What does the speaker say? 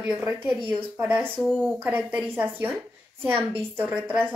Requeridos para su caracterización se han visto retrasados.